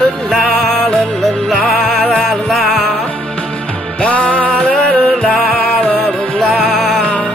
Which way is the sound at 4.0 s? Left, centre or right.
Left.